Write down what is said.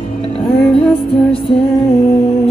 I'm a star.